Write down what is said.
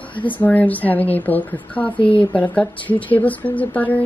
This morning I'm just having a bulletproof coffee, but I've got 2 tablespoons of butter.